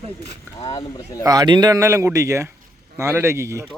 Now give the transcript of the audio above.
അടീന്റെ എണ്ണമെല്ലാം കൂട്ടിക്കേ, നാലടിയാക്കിക്ക്.